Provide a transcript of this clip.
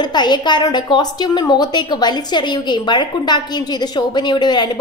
ഒരു തയ്യക്കാരോട് കോസ്റ്റ്യൂം മുഖത്തേക്ക് വലിച്ചെറിയുകയും വഴക്കുണ്ടാക്കുകയും ചെയ്ത ശോഭനയുടെ ഒരു അനുഭവം.